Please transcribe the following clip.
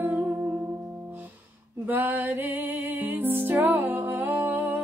But it's strong.